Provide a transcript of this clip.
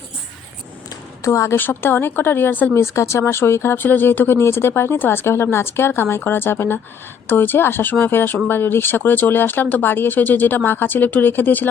তো আগের সপ্তাহে অনেক কটা রিহার্সাল মিস গেছে, আমার শরীর খারাপ ছিল যেহেতু ওকে নিয়ে যেতে পারিনি, তো আজকে ভাবলাম না আজকে আর কামাই করা যাবে না। তো ওই যে আসার সময় ফেরার সময় রিক্সা করে চলে আসলাম। তো বাড়ি এসে যে যেটা মাখা ছিল একটু রেখে দিয়েছিলাম।